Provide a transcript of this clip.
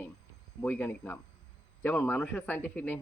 বৈজ্ঞানিক নাম। যেমন মানুষের সায়েন্টিফিক নেম।